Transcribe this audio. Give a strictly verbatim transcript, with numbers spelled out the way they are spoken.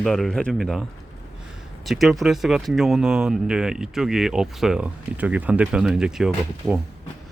전달을 해줍니다. 직결 프레스 같은 경우는 이제 이쪽이 없어요. 이쪽이 반대편은 이제 기어가 없고.